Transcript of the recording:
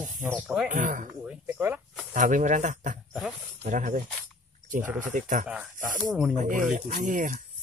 Nyeropot gitu euy. Tah hagoy meran tah, tah. Meran hagoy. Cing saeutik-saeutik tah. Tah, tah aduh mun ngobrol itu sih. Anjir.